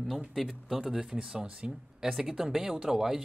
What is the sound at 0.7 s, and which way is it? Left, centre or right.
Speech, centre.